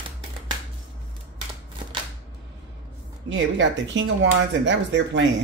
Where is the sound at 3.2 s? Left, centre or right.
Right.